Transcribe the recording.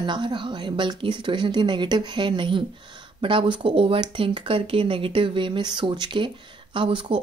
बना रहा है, बल्कि सिचुएशन इतनी नेगेटिव है नहीं, बट आप उसको ओवर थिंक करके नेगेटिव वे में सोच के आप उसको।